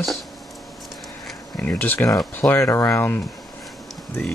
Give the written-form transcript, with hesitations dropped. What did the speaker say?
And you're just going to apply it around the